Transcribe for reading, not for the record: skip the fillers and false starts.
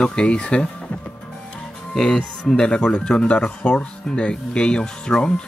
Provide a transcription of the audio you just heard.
Que hice es de la colección Dark Horse de Game of Thrones.